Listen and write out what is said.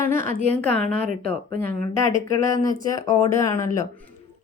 അധികം കാണാറ് കേട്ടോ. അപ്പോൾ ഞങ്ങളുടെ അടുക്കള എന്ന് വെച്ചാൽ ഓടുകയാണല്ലോ.